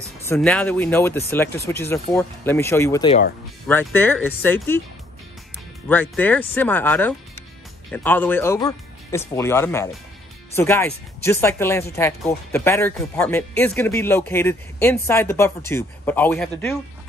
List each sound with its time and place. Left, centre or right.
0.3 s speech: centre
5.9 s speech: centre